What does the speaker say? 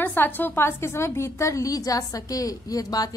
साक्ष्योपास के समय भीतर ली जा सके, ये बात।